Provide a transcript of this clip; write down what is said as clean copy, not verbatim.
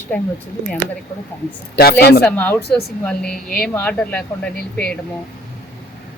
Time వచ్చింది. మీ అందరికి కూడా thanks. లేదు sir, out sourcing వాళ్ళని ఏం ఆర్డర్ లేకుండా నిలిపేయడము.